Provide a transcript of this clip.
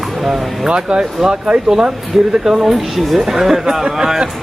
Ha, lakayt olan geride kalan 10 kişiydi. Evet abi aynen.